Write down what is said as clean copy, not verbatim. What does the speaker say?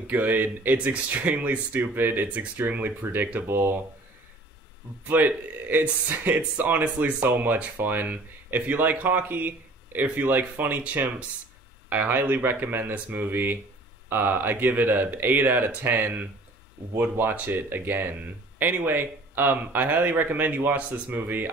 Good. It's extremely stupid. It's extremely predictable. But it's honestly so much fun. If you like hockey, if you like funny chimps, I highly recommend this movie. I give it a 8 out of 10. Would watch it again. Anyway, I highly recommend you watch this movie.